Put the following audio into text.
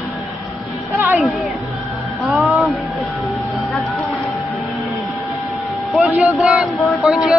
Tara ay. Oh. For children. For children.